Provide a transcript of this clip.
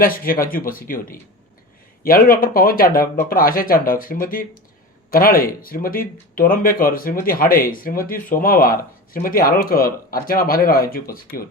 शिक्षकांची उपस्थिती होती. यावेळी डॉक्टर पवन चांडक, डॉक्टर आशा चांडक, श्रीमती कराळे, श्रीमती तोरंबेकर, श्रीमती हाडे, श्रीमती सोमावार, श्रीमती आरळकर, अर्चना भालेराव यांची उपस्थिती होती.